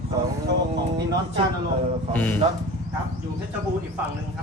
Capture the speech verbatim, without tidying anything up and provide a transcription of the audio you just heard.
ของ โชว์ของพี่น็อตชาญณรงค์ เอ่อของพี่น็อต ครับ อยู่เพชรบูรณ์อีกฝั่งหนึ่งครับ